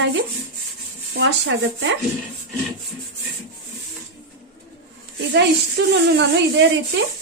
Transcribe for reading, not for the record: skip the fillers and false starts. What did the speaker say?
Wash ಆಗುತ್ತೆ. ಈಗ ಇಷ್ಟು ನಾನು ಇದೇ ರೀತಿ.